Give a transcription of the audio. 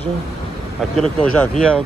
Aquilo que eu já via.